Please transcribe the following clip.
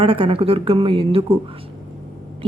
కనకదుర్గమ్మ ఎందుకు?